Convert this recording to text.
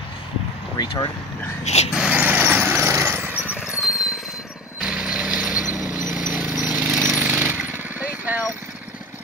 Retard. Please help.